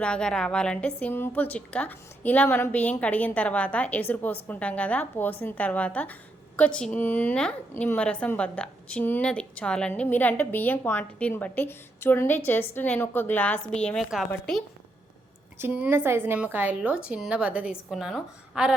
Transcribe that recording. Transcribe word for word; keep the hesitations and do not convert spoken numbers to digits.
లాగా రావాలంటే సింపుల్ చిట్కా. ఇలా మనం బియ్యం కడిగిన తర్వాత ఎసురు పోసుకుంటాం కదా, పోసిన తర్వాత ఒక చిన్న నిమ్మరసం బద్ద, చిన్నది చాలండి. మీరు అంటే బియ్యం క్వాంటిటీని బట్టి చూడండి. జస్ట్ నేను ఒక గ్లాస్ బియ్యమే కాబట్టి చిన్న సైజు నిమ్మకాయల్లో చిన్న బద్ద తీసుకున్నాను. ఆ.